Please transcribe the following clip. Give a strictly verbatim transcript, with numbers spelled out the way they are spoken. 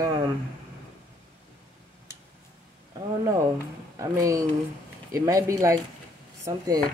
Um, I don't know. I mean, it might be like something.